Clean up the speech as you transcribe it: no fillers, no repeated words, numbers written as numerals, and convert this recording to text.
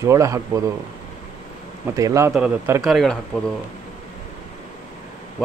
ಜೋಳ ಹಾಕ್ಬೋದು, ಮತ್ತು ಎಲ್ಲ ಥರದ ತರಕಾರಿಗಳು ಹಾಕ್ಬೋದು.